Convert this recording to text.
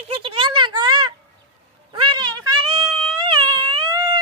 ଖୁଚୁରା ମାଗୋ। ଆରେ, ଆରେ।